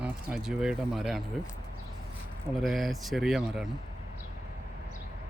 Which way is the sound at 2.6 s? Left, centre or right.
Centre.